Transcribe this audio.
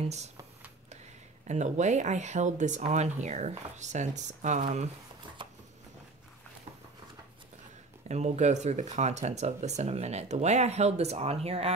And the way I held this on here, since, and we'll go through the contents of this in a minute. The way I held this on here